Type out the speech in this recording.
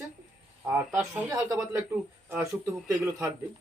আর তার সঙ্গে হালকা পাতলা একটু শুক্তো ফুক্তো এগুলো থাকবে।